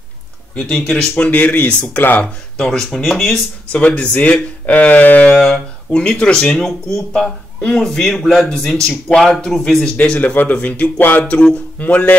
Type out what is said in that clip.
Eu tenho que responder isso, claro. Então, respondendo isso, você vai dizer o nitrogênio ocupa 1,204 vezes 10 elevado a 24 moléculas.